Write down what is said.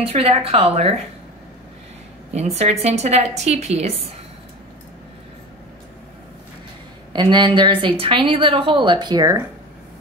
Through that collar, inserts into that T-piece, and then there's a tiny little hole up here.